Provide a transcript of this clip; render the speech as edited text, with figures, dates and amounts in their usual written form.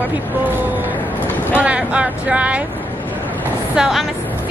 More people on our drive. So I'm gonna